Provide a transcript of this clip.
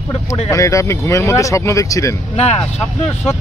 করে পড়ে গেল। মানে এটা আপনি ঘুমের মধ্যে স্বপ্ন দেখছিলেন? না, স্বপ্ন।